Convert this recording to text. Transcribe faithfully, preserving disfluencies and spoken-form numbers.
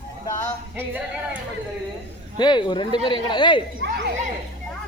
ஏய், ஒரு ரெண்டு பேரும் எங்கடா? ஏய்.